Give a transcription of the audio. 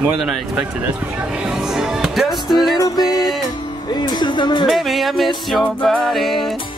More than I expected, that's for sure. Just a little bit. Maybe I miss your body.